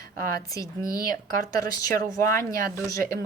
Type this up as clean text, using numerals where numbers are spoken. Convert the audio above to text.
Ці дні. Карта розчарування дуже.